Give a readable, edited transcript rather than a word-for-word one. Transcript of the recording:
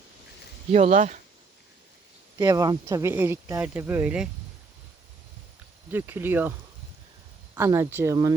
Yola devam, tabi erikler de böyle dökülüyor. Anacığımın.